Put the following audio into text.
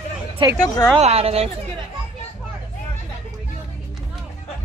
Take the girl out of there.